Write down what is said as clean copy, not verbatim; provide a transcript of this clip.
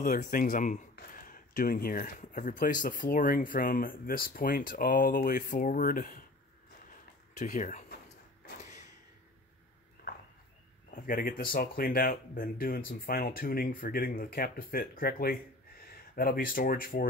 Other things I'm doing here. I've replaced the flooring from this point all the way forward to here. I've got to get this all cleaned out. Been doing some final tuning for getting the cap to fit correctly. That'll be storage for